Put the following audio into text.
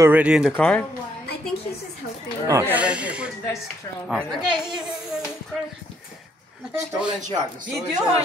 Already in the car? I think he's just helping. Oh. Put the straw. Oh. Okay, here, here, here. Stolen shot. Stolen Video.